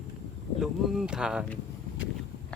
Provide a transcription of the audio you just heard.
หลุมทาง